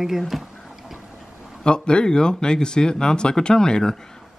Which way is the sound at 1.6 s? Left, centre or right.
Left.